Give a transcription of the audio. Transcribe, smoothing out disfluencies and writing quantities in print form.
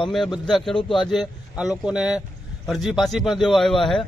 અમે બધા ખેડૂતો આજે આ લોકોને અરજી પાછી પણ દેવા આવ્યા છે.